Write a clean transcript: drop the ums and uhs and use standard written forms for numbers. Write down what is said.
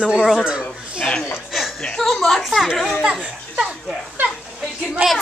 The world. Yeah. Go Mox. Yeah.